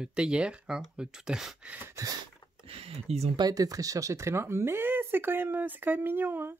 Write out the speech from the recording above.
Théière, hein, tout à Ils n'ont pas été très cherchés très loin, mais c'est quand même mignon, hein.